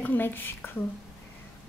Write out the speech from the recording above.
Como é que ficou.